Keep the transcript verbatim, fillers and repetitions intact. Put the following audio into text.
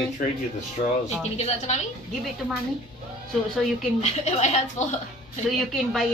I trade you the straws. Can you give that to mommy? Give it to mommy. So so you can My hand's full. So you can buy.